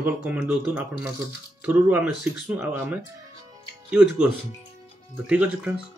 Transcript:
ଭଲ୍ କମେଣ୍ଟ ଦଉଥୁନ୍, ଆପଣମାନଙ୍କର ଥ୍ରୁରୁ ଆମେ ଶିଖସୁଁ ଆଉ ଆମେ ୟୁଜ୍ କରସୁଁ। ତ ଠିକ୍ ଅଛି ଫ୍ରେଣ୍ଡସ୍।